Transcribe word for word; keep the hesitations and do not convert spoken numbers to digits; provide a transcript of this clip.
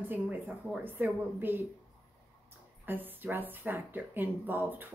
With a horse, there will be a stress factor involved.